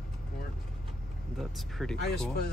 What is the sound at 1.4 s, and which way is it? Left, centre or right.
Speech, centre.